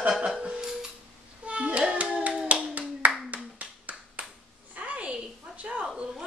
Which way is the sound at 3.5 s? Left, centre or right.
Right.